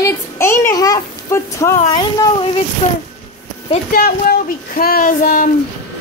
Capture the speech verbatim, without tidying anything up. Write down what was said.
And it's eight and a half foot tall. I don't know if it's gonna fit that well because um.